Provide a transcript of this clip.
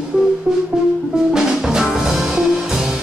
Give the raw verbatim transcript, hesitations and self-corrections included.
(no speech)